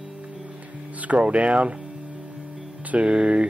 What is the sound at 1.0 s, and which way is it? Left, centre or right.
Speech, right.